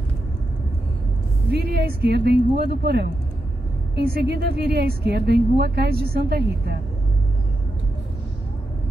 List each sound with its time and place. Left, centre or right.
1.5 s a woman's voice: right